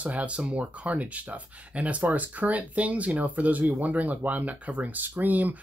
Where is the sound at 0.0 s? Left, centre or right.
Right.